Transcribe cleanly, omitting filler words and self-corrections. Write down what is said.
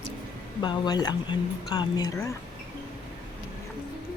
Bawal ang ano, camera.